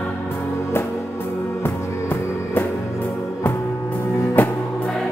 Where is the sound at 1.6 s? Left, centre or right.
Left.